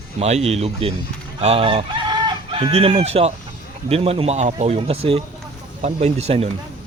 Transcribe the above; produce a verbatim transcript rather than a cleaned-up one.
May ilog din. Ah, hindi naman siya, hindi naman umaapaw yung kasi paano ba yung design nun?